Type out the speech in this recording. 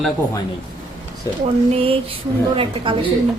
লাখও হয়নি। অনেক সুন্দর একটা কালেকশন।